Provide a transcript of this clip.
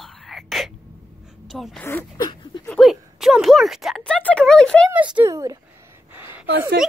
John Pork. Wait, John Pork? That's like a really famous dude. I said.